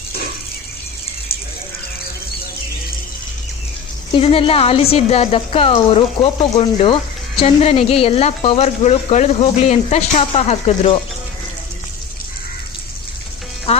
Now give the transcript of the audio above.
ಇದನ್ನೆಲ್ಲ ಆಲಿಸಿದ್ದ ದಕ್ಕ ಅವರು ಕೋಪಗೊಂಡು ಚಂದ್ರನಿಗೆ ಎಲ್ಲ ಪವರ್ಗಳು ಕಳೆದು ಹೋಗಲಿ ಅಂತ ಶಾಪ ಹಾಕಿದ್ರು.